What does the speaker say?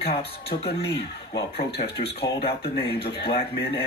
Cops took a knee while protesters called out the names of black men.